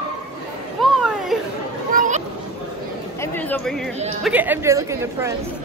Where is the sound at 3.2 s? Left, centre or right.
Centre.